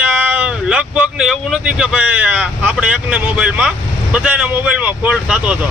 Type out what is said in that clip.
લગભગ ને એવું નથી કે ભાઈ આપણે એકને મોબાઈલમાં, બધાના મોબાઈલમાં ફોલ્ટ થતો હતો.